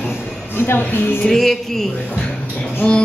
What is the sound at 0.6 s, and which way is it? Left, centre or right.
Speech, left.